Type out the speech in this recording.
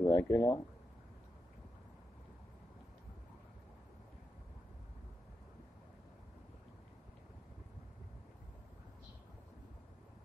You like it a lot?